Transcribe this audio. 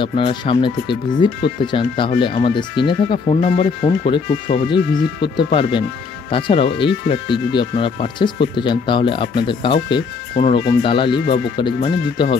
আপনারা সামনে থেকে ভিজিট করতে চান তাহলে আমাদের স্ক্রিনে থাকা ফোন নম্বরে ফোন করে খুব সহজেই ভিজিট করতে পারবেন। তাছাড়াও এই ফ্ল্যাটটি যদি আপনারা পারচেস করতে চান তাহলে আপনাদের কাউকে কোনো রকম দালালি বা ব্রোকারেজ মানি দিতে হবে।